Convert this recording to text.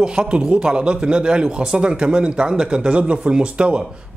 وحط ضغوط على إدارة النادي الأهلي، وخاصة كمان انت عندك كان تذبذب في المستوى.